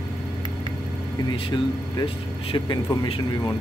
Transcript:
Initial test, ship information we want.